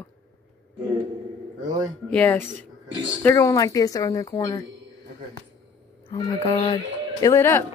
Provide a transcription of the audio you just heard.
Really? Yes. Okay. They're going like this over in the corner. Okay. Oh my God. It lit up.